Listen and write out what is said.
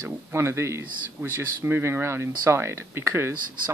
One of these was just moving around inside because